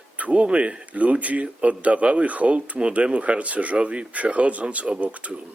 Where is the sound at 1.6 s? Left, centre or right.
Right.